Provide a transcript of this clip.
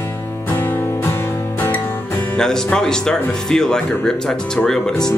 Now this is probably starting to feel like a Riptide tutorial, but it's